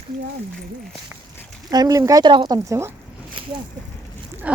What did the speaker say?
આમલી કાંઈ રાખો તમે છે હો.